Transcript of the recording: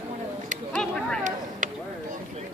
Open race.